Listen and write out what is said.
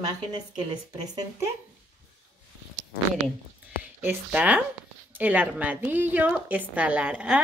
Imágenes que les presenté. Miren, está el armadillo, está la